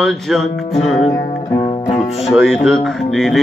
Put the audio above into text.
Tutsaydık dili.